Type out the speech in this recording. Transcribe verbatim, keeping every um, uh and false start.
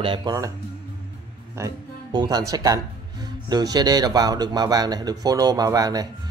Đẹp của nó này. Đấy, vuông thành sát cạnh, đường xê đê đầu vào được màu vàng này, được phono màu vàng này.